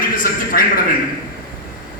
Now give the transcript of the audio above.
மனித சக்தி பயன்பட வேண்டும்.